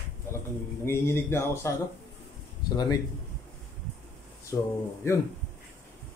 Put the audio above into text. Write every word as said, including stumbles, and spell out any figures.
Talagang nanginginig na ako sa ano, sa lamig. So, yun.